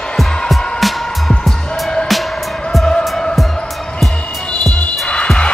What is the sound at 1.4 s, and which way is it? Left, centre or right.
Music, centre.